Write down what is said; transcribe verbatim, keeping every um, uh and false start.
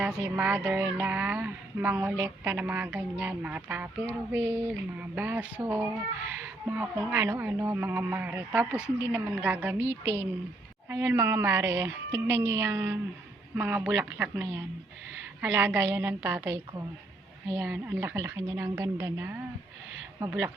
Si mother na mangolekta ng mga ganyan, mga Tupperware, mga baso, mga kung ano-ano, mga mare. Tapos hindi naman gagamitin. Ayan mga mare, tignan nyo yung mga bulaklak na yan. Alaga yan ng tatay ko. Ayan, ang laki-laki niya na, ang ganda na. Mabulaklak.